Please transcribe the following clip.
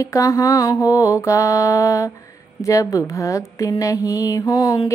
कहाँ होगा। जब भक्त नहीं होंगे।